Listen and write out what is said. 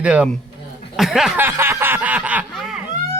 เดิม